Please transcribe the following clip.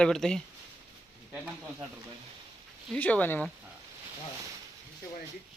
भेटते हे? काय म्हणतो 60 रुपये. हिशोबाने मग. हिशोबाने.